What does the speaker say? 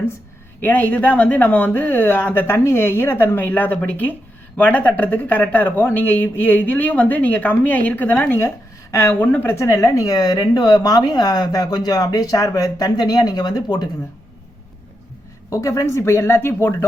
ஏன்னா இதுதான் வந்து நம்ம வந்து அந்த தண்ணி ஈரத்தன்மை இல்லாதபடிக்கு வடை தட்டுறதுக்கு கரெக்டாக இருக்கும். நீங்கள் இதுலேயும் வந்து நீங்கள் கம்மியாக இருக்குதுன்னா நீங்கள் ஒன்றும் பிரச்சனை இல்லை. நீங்கள் ரெண்டு மாவையும் கொஞ்சம் அப்படியே ஷேர் தனித்தனியாக நீங்கள் வந்து போட்டுக்குங்க. ஓகே ஃப்ரெண்ட்ஸ், இப்போ எல்லாத்தையும் போட்டுட்டோம்.